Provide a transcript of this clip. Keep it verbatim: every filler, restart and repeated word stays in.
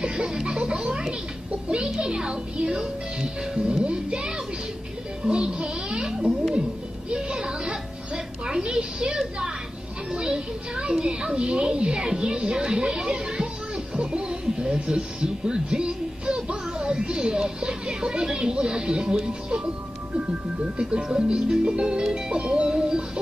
Barney, we can help you. You could? Yeah, we could. We can? Oh. We could all help put Barney's shoes on, and we can tie them. Okay, Oh, boy, oh, boy, oh, boy. That's a super D duper idea. Oh, boy, I can't wait. That tickles my feet. Oh, oh.